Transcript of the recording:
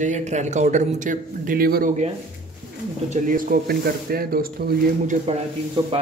ये ट्रायल का ऑर्डर मुझे डिलीवर हो गया है, तो चलिए इसको ओपन करते हैं। दोस्तों ये मुझे पड़ा 305।